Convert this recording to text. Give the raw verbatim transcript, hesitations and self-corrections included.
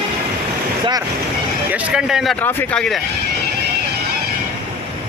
Sir, ಎಷ್ಟು ಗಂಟೆಯಿಂದ traffic ಆಗಿದೆ?